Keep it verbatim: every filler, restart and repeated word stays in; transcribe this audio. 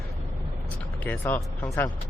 그렇게 해서 항상.